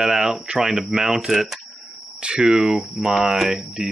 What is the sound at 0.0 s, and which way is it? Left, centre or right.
Speech, centre.